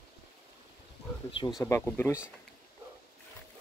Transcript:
Сейчас еще у собак уберусь.